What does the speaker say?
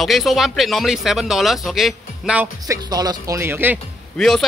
Okay, so one plate normally $7, okay? Now $6 only, okay? We also